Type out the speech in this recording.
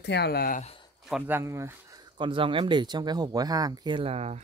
Tiếp theo là còn dòng em để trong cái hộp gói hàng kia là.